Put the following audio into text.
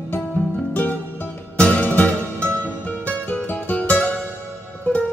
(no speech)